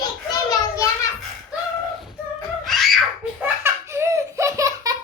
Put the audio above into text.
Yang.